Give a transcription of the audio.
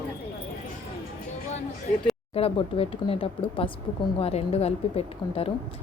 ఇక్కడ బొట్టు పెట్టుకునేటప్పుడు పసుపు కుంకుమ రెండు కలిపి పెట్టుకుంటారు.